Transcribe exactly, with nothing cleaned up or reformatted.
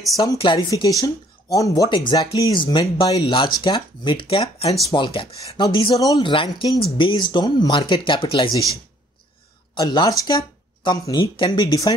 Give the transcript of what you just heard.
Some clarification on what exactly is meant by large cap, mid cap and small cap. Now these are all rankings based on market capitalization. A large cap company can be defined